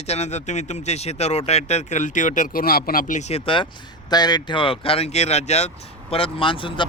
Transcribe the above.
त्याच्यानंतर तुम्ही तुमचे शेतं रोटावेटर, कल्टिवेटर करून आपण आपले शेतं तयारी ठेवा, कारण की राज्यात परत मान्सूनचा.